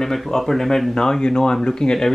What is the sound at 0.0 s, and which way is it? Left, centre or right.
Speech, centre.